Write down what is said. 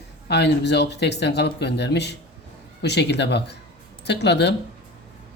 Aynur bize Optitex'ten kalıp göndermiş. Bu şekilde bak. Tıkladım.